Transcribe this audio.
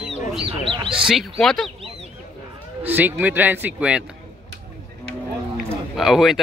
5 quanto? 5.350. Eu vou entrar.